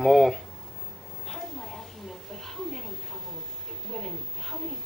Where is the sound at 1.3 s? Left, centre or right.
Centre.